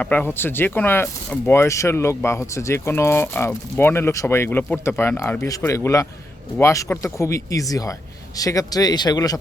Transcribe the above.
আপনারা হচ্ছে যে কোনো বয়সের লোক বা হচ্ছে যে কোনো বর্ণের লোক সবাই এগুলো পরতে পারেন। আর বিশেষ করে এগুলা ওয়াশ করতে খুবই ইজি হয়, সেক্ষেত্রে এই শাড়িগুলো।